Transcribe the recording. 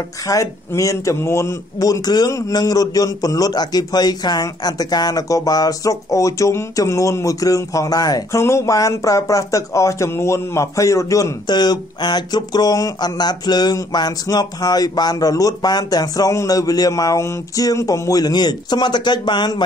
ខេត្តមានចំនួន4គ្រឿង និងរថយន្តពន្លត់អគ្គិភ័យខាងអធិការនគរបាលស្រុកអូជុំចំនួន1គ្រឿងផងដែរ។ ក្នុងនោះបានប្រើប្រាស់ទឹកអស់ចំនួន20រថយន្ត ទើបអាចគ្រប់គ្រងអណ្ដាតភ្លើងបានស្ងប់ ហើយបានរលត់បានទាំងស្រុងនៅវេលាម៉ោងជាង6ល្ងាច។ សមត្ថកិច្ចបាន